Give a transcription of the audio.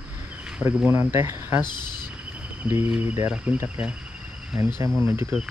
Perkebunan teh khas di daerah puncak ya. Nah, ini saya mau menuju ke